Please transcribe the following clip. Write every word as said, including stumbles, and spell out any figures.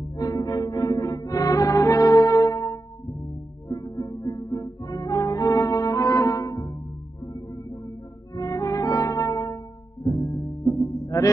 سر.